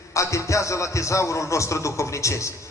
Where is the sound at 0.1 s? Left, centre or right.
Left.